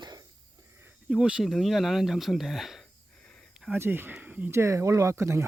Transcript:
이곳이 능이가 나는 장소인데 아직 이제 올라왔거든요.